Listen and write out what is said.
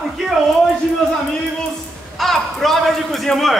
Porque hoje, meus amigos, a prova é de cozinha, amor.